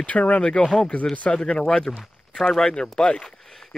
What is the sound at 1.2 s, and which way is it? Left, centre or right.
Speech, left.